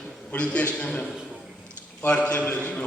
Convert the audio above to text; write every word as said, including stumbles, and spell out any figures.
Політичними партіями.